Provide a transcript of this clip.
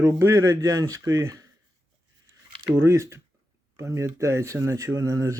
Труби радянської. Турист, пам'ятається, наче вона називається.